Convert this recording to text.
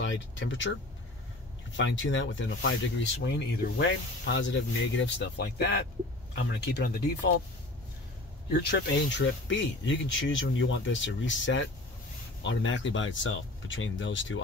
Temperature. You can fine tune that within a 5-degree swing either way, positive, negative, stuff like that. I'm going to keep it on the default. Your trip A and trip B. You can choose when you want this to reset automatically by itself between those two.